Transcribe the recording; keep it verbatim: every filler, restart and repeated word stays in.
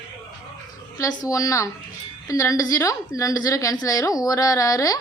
Plus ஒன்றா. இப்போ இந்த ரெண்டு ஜீரோ, இந்த ரெண்டு ஜீரோ கேன்சல் ஆயிரும். ஒரு ஆறு ஆறு.